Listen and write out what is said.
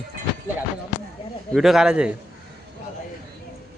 Video काढायचे.